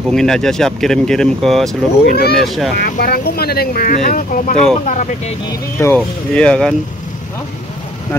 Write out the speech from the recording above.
Hubungin aja, siap kirim-kirim ke seluruh Indonesia. Nah, barangku mana ada yang mahal, Nih, kalau mahal mah nggak rame kayak gini. Tuh, iya kan.